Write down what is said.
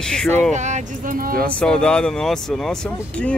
Show. Saudades da nossa. Deu uma saudade nossa. Nossa, é um pouquinho.